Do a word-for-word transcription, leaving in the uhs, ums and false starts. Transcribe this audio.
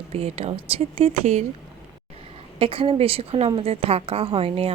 বিয়েটা হচ্ছে তিথির। এখানে বেশিক্ষণ আমাদের থাকা হয়নি।